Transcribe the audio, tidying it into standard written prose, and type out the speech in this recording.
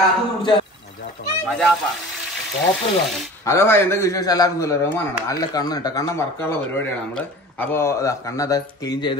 Hello hi, എന്തൊക്കെ വിശേഷം? എല്ലാവർക്കും സുഖമല്ലേ? റഹ്മാനാണ്. നല്ല കണ്ണൻ കേട്ടോ, കണ്ണൻ വറക്കാനുള്ള പരിപാടിയാണ് നമ്മള്. അപ്പോൾ അതാ കണ്ണത് ക്ലീൻ ചെയ്ത്.